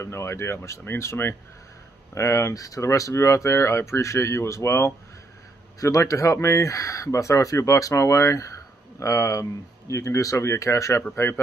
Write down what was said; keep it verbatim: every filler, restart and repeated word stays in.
Have no idea how much that means to me. And to the rest of you out there, I appreciate you as well. If you'd like to help me by throwing a few bucks my way, um, you can do so via Cash App or PayPal.